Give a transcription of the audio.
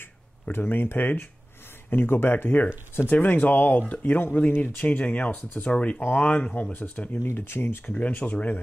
or to the main page, and you go back to here. Since everything's all, you don't really need to change anything else since it's already on Home Assistant. You need to change credentials or anything.